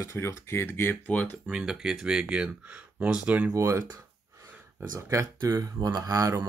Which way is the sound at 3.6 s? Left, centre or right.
Right.